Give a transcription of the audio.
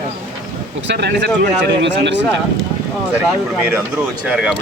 ఒకసారి రండి సార్, చూడండి, చెరువును సందర్శించాలి. సరే, ఇప్పుడు మీరు అందరూ వచ్చినారు కాబట్టి.